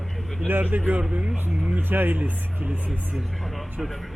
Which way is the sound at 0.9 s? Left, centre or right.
Right.